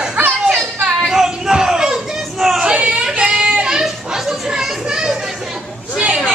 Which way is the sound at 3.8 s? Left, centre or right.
Centre.